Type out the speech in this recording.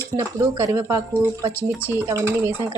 చేసినప్పుడు కరివేపాకు, పచ్చిమిర్చి అవన్నీ వేసాం.